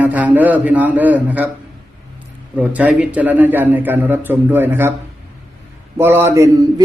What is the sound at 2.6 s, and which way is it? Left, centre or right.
A man's voice, centre.